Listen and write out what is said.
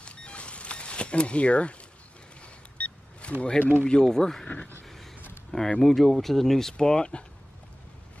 And here, go ahead and move you over. All right, moved you over to the new spot.